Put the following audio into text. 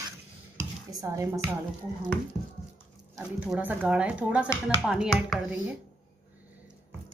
ये सारे मसालों को हम अभी थोड़ा सा गाढ़ा है, थोड़ा सा इतना पानी ऐड कर देंगे।